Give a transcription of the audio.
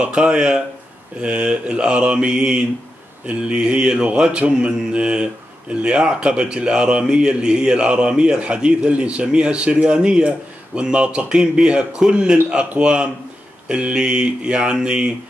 بقايا الآراميين اللي هي لغتهم من اللي أعقبت الآرامية، اللي هي الآرامية الحديثة اللي نسميها السريانية، والناطقين بها كل الأقوام اللي يعني.